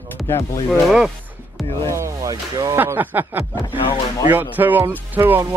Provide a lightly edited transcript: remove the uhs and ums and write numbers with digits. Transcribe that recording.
Can't believe that. Oh my god. You got two on one.